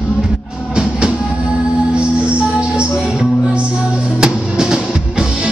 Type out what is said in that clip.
I just me, myself, and I.